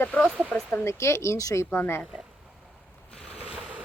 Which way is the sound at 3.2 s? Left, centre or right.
Centre.